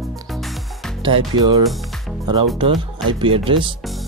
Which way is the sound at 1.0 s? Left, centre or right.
Centre.